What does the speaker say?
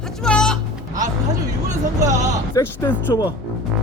하지 마! 아, 그거 하지 마. 일본에서 산 거야. 섹시 댄스 쳐봐.